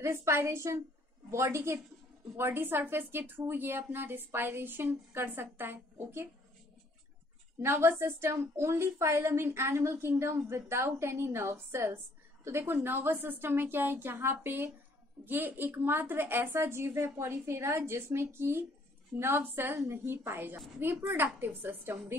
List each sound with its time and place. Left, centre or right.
0.0 s a woman's voice: right
7.6 s a woman's voice: right